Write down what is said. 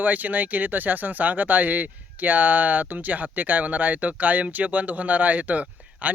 KYC नाही केली तर शासन सांगत आहे की तुमचे हप्ते काय होणार आहेत, कायमचे बंद होणार आहेत. आणि